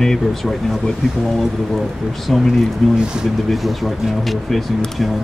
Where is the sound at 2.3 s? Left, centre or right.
Centre.